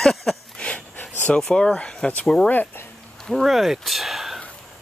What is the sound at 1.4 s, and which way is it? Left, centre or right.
Speech, centre.